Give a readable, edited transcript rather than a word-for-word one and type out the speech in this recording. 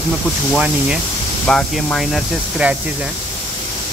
इसमें कुछ हुआ नहीं है, बाकी माइनर से स्क्रैचेस हैं।